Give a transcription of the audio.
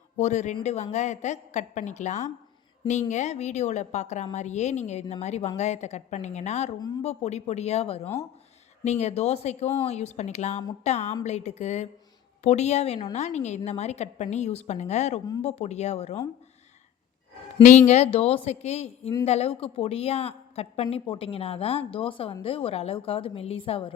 ஒரு 2 வெங்காயத்தை கட் பண்ணிக்கலாம். நீங்கள் வீடியோவில் பார்க்குற மாதிரியே நீங்கள் இந்த மாதிரி வெங்காயத்தை கட் பண்ணிங்கன்னா ரொம்ப பொடி பொடியாக வரும். நீங்கள் தோசைக்கும் யூஸ் பண்ணிக்கலாம். முட்டை ஆம்லேட்டுக்கு பொடியாக வேணும்னா நீங்கள் இந்த மாதிரி கட் பண்ணி யூஸ் பண்ணுங்கள், ரொம்ப பொடியாக வரும். நீங்கள் தோசைக்கு இந்த அளவுக்கு பொடியாக கட் பண்ணி போட்டிங்கன்னா தான் தோசை வந்து ஒரு அளவுக்காவது மெல்லிசாக வரும்.